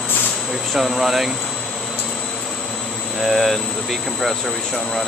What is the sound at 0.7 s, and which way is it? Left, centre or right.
Speech, centre.